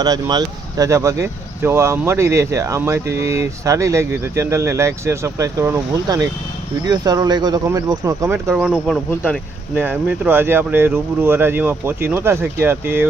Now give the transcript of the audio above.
હરાજ માલ ઝાઝા ભાગે જોવા મળી રહે છે. આ માહિતી સારી લાગી તો ચેનલને like, share, subscribe કરવાનું ભૂલતા નહીં. વિડીયો સારો લાગ્યો તો કમેન્ટ બોક્સમાં કમેન્ટ કરવાનું પણ ભૂલતા નહીં. અને મિત્રો, આજે આપણે રૂબરૂ હરાજીમાં પહોંચી નહોતા શક્યા તે.